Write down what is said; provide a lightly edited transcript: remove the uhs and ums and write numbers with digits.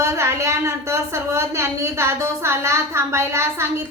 झाल्यानंतर सर्वज्ञांनी दादोसाला थांबायला सांगितले.